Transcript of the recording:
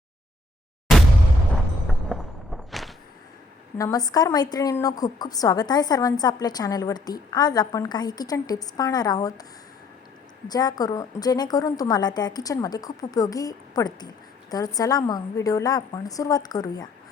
नमस्कार मैत्रिणींनो, खूप खूप स्वागत आहे सर्वांचं आपल्या चॅनलवरती. आज आपण काही किचन टिप्स पाहणार आहोत, जेणेकरून तुम्हाला त्या किचनमध्ये खूप उपयोगी पडतील. तर चला मग व्हिडिओला आपण सुरुवात करूया.